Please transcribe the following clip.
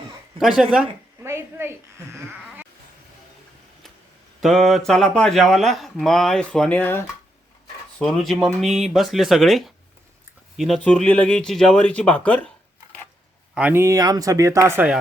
कशाचा? माहित नाही. तर चला पहा जेवाला. माय, सोन्या, सोनूची मम्मी बसले सगळे. हिनं चुरली लगेची ज्वारीची भाकर आणि आमचा बेत असा आहे.